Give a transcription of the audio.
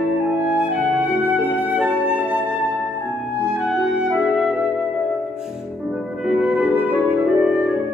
(no speech)